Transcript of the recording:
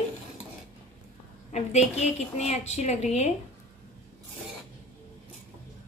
अब देखिए कितनी अच्छी लग रही है।